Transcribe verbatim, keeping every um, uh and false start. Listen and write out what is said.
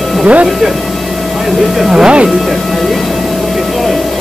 Good? All right.